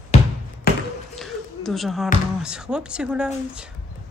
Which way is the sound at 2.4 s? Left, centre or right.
Centre.